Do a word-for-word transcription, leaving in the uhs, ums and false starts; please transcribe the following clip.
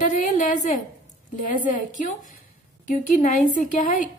है या लेस है? लेस है। क्यों? क्योंकि नाइन से क्या है?